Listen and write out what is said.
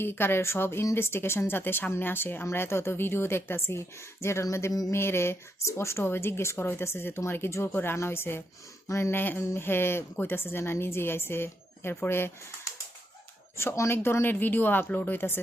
কারের সব ইনভেস্টিগেশন যাতে সামনে আসে। আমরা এত এত ভিডিও দেখতাছি যেটার মধ্যে মেয়েরে স্পষ্টভাবে জিজ্ঞেস করা হইতাছে যে তোমার কি জোর করে আনা হয়েছে, মানে হে কইতাছে যে না, নিজেই আইছে। এরপরে অনেক ধরনের ভিডিও আপলোড হইতাছে।